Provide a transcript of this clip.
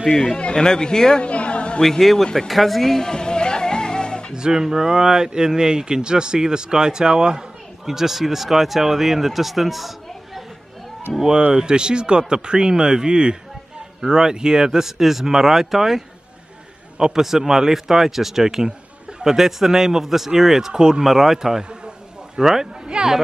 View. And over here, we're here with the Kazi. Zoom right in there, you can just see the sky tower. You can just see the sky tower there in the distance. Whoa, so she's got the primo view right here. This is Maraetai, opposite my left eye, just joking. But that's the name of this area, it's called Maraetai, right? Yeah.